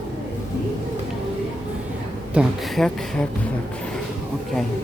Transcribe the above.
Так, хек, хек, хек. Окей.